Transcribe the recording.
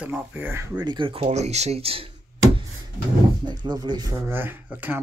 Them up here, really good quality seats. Make lovely for a camper.